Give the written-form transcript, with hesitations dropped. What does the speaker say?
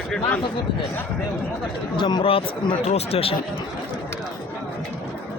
Jamarat metro station.